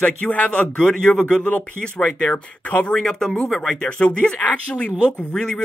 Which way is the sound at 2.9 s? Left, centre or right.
Centre.